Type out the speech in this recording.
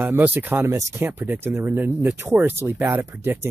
Most economists can't predict, and they're notoriously bad at predicting.